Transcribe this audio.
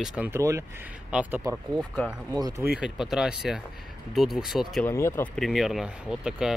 Контроль, автопарковка, может выехать по трассе до 200 километров примерно. Вот такая.